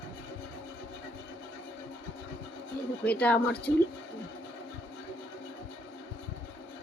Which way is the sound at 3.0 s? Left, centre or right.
Centre.